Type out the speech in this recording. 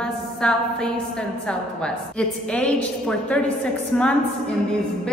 Southeast and Southwest. It's aged for 36 months in these